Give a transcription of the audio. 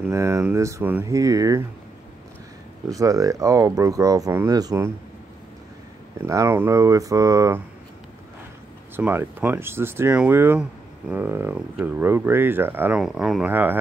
And then this one here, looks like they all broke off on this one. And I don't know if somebody punched the steering wheel because of road rage. I don't know how it